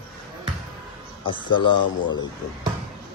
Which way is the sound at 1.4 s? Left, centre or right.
Centre.